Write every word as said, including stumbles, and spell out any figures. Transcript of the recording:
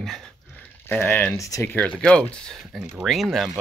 And take care of the goats and grain them.